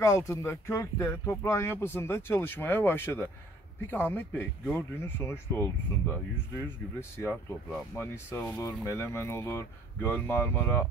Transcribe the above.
Altında, kökte, toprağın yapısında çalışmaya başladı. Peki Ahmet Bey, gördüğünüz sonuç doğrultusunda %100 gübre siyah toprağı, Manisa olur, Melemen olur, Gölmarmara,